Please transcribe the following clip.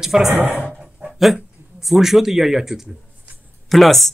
ፈረስ ነው። Full shot እያያችሁት ነው። Plus.